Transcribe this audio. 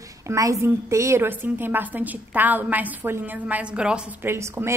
É mais inteiro, assim, tem bastante talo, mais folhinhas mais grossas pra eles comerem.